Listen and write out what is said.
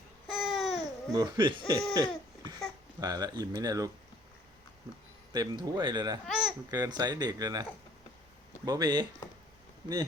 โบเบ มาแล้วอิ่มไหมเนี่ยลูก เต็มถ้วยเลยนะมันเกินไซส์เด็กเลยนะ โบเบ นี่